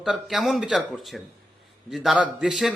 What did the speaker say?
হত্যার কেমন বিচার করছেন যে তারা দেশে।